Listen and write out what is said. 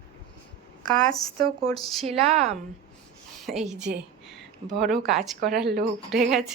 কাজ তো করছিলাম, এই যে বড় কাজ করার লোক উঠে গেছে।